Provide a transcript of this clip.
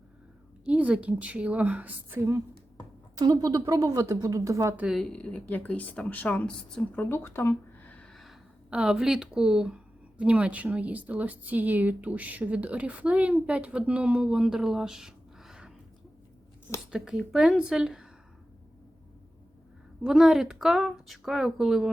І закінчила з цим. Ну, буду пробувати, буду давати якийсь там шанс цим продуктам. Влітку в Німеччину їздила з цією тушшю від Oriflame 5 в одному Wonderlash. Ось такий пензель. Вона рідка, чекаю, коли